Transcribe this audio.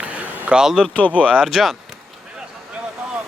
Kaldır topu Ercan.